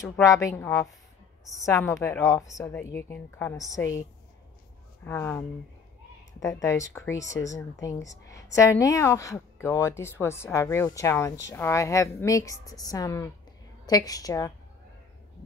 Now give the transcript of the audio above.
Rubbing off some of it off so that you can kind of see that those creases and things. So now, oh God, this was a real challenge. I have mixed some texture.